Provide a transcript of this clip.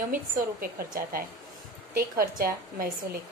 નિયમિત સ્વરૂપે ખર્ચા થાય તે ખર્ચા મહેસૂલી.